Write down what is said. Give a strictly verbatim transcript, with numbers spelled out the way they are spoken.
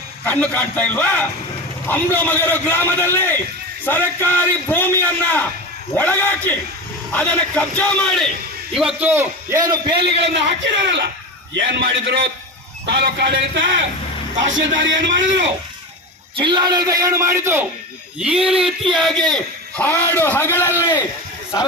ಕಣ್ಣು ಕಾಣ್ತಾ ಇಲ್ವಾ? ಅಂಬ್ಲಮೊಗರು ಗ್ರಾಮದಲ್ಲಿ ಸರ್ಕಾರಿ ಭೂಮಿಯನ್ನ ಒಳಗಾಕಿ ಅದನ್ನ ಕಬ್ಜಾ ಮಾಡಿ ಇವತ್ತು ಏನು ಬೇಲಿಗಳನ್ನ ಹಾಕಿದಾರಲ್ಲ, ಏನ್ ಮಾಡಿದ್ರು ತಾಲೂಕಾಡಳಿತ? ತಹಶೀಲ್ದಾರ್ ಏನ್ ಮಾಡಿದ್ರು? ಜಿಲ್ಲಾಡಳಿತ ಏನು ಮಾಡಿದ್ರು? ಈ ರೀತಿಯಾಗಿ ಹಾಡು ಹಗಲಲ್ಲಿ.